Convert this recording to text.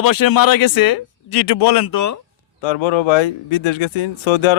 প্রবাসে মারা গেছে, জি একটু বলেন তো। তার বড় ভাই বিদেশ গেছেন সৌদি।